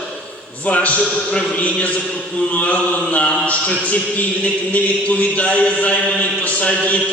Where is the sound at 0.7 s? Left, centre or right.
Left.